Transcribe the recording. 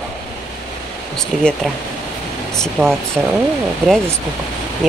После ветра ситуация. О, грязи сколько.